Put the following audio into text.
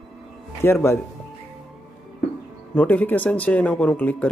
ત્યારબાદ નોટિફિકેશન છે એના ઉપર હું ક્લિક કરી.